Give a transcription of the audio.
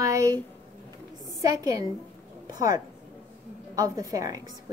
My second part of the pharynx.